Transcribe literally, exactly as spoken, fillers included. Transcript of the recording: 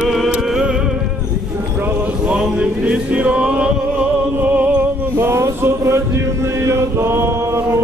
Православным христианам на сопротивные даруй.